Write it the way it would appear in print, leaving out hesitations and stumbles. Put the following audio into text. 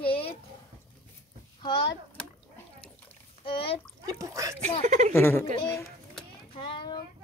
7, 6, 5, 4, 3.